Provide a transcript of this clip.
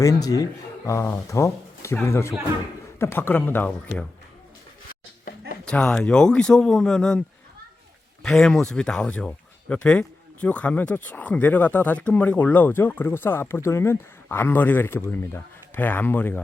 왠지 더 기분이 더 좋고. 일단 밖으로 한번 나가볼게요. 자, 여기서 보면은 배의 모습이 나오죠. 옆에 쭉 가면서 쭉 내려갔다가 다시 끝머리가 올라오죠. 그리고 싹 앞으로 돌리면 앞머리가 이렇게 보입니다. 배 앞머리가.